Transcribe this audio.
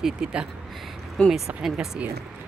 Tita. Kung may sakyan kasi yun.